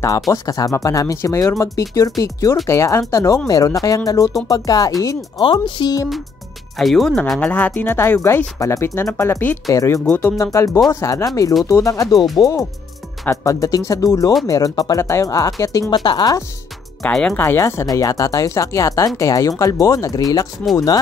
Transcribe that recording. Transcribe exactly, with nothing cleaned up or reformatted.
Tapos kasama pa namin si Mayor mag-picture-picture, kaya ang tanong, meron na kayang nalutong pagkain? Omsim! Ayun, nangangalahati na tayo guys, palapit na ng palapit, pero yung gutom ng kalbo, sana may luto ng adobo. At pagdating sa dulo, meron pa pala tayong aakyating mataas. Kayang-kaya, sanay yata tayo sa akyatan, kaya yung kalbo nag-relax muna.